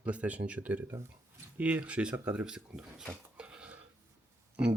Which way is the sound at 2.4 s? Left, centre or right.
Centre.